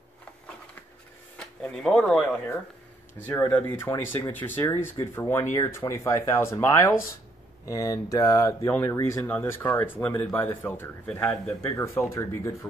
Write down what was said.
And the motor oil here, 0W20 Signature Series, good for 1 year, 25,000 miles. And the only reason on this car it's limited by the filter. If it had the bigger filter, it'd be good for